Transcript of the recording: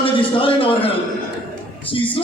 ஸ்டாலின் அவர்கள்.